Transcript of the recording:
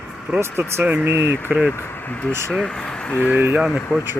Просто це мій крик душі, і я не хочу.